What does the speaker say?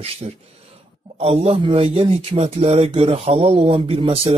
Allah müəyyən hikmətlərə görə halal olan bir məsələni.